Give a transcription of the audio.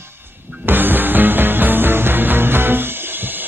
(no speech)